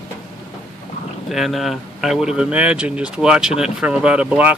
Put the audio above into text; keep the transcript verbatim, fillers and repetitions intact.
than uh, I would have imagined just watching it from about a block.